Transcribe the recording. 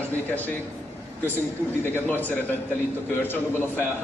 Békesség! Köszöntünk titeket nagy szeretettel itt a Körcsarnokban a.